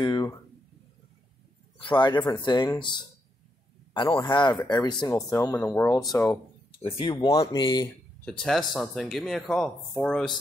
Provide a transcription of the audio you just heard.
Try different things. I don't have every single film in the world, so if you want me to test something, give me a call. 406.